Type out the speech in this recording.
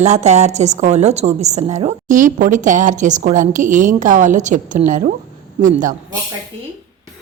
ఎలా తయారు చేసుకోవాలో చూపిస్తున్నారు. ఈ పొడి తయారు చేసుకోవడానికి ఏం కావాలో చెప్తున్నారు, విందాం. 1.